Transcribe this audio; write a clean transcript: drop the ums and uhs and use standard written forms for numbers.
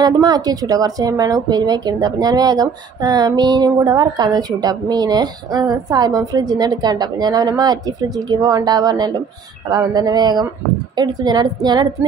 ഞാനത് മാറ്റി വെച്ചു കേട്ടോ. കുറച്ച് കഴിയുമ്പോഴാണ് ഉപ്പേരി വെക്കുന്നത്. അപ്പോൾ ഞാൻ വേഗം മീനും കൂടെ വറുക്കാമെന്ന് വെച്ചു കേട്ടോ. അപ്പോൾ മീൻ സായിബൻ ഫ്രിഡ്ജിൽ നിന്ന് എടുക്കാണ്ട്. അപ്പോൾ ഞാൻ അവനെ മാറ്റി ഫ്രിഡ്ജിലേക്ക് പോകണ്ട പറഞ്ഞാലും അപ്പോൾ അവൻ തന്നെ വേഗം എടുത്തു. ഞാനടുത്ത്.